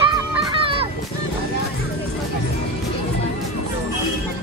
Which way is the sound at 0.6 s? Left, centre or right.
Centre.